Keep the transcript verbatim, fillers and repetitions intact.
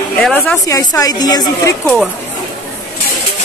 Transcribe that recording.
Elas assim, as saidinhas em tricô.